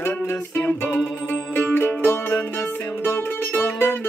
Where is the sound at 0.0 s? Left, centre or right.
Left.